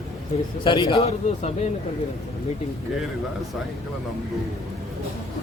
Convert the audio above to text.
Sir, ಈಗ ಸಭೆಯನ್ನು ಕರೆದಿರೋದು sir, meeting. ಏನಿಲ್ಲ, ಸಾಯಂಕಾಲ ನಮ್ಮದು.